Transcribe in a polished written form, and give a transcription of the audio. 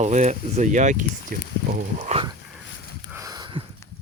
Але за якістю. Ох.